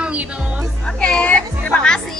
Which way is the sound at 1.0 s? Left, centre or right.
Centre.